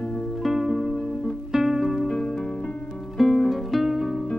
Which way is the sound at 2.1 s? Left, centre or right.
Centre.